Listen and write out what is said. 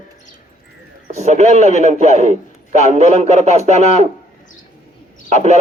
सगळ्यांना विनंती आहे का आंदोलन करत असताना आपल्याला.